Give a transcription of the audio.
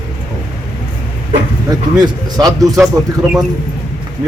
हो. नाही, तुम्ही 7 दिवसात अतिक्रमण.